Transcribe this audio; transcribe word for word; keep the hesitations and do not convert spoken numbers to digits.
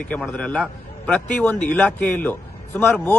ಮಾಡಿದ್ರಲ್ಲ, ಪ್ರತಿ ಒಂದು ಇಲಾಖೆಯಲ್ಲೂ ಸುಮಾರು.